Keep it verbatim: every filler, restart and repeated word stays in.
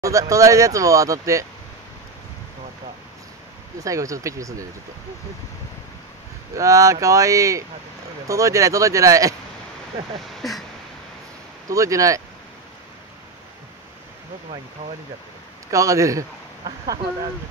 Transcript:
隣のやつも当たって。止まった。で最後ちょっとペチペチするんだよね、ちょっと。うわー、かわいい。届いてない、届いてない。届いてない。届く前に顔が出ちゃってる。顔が出る。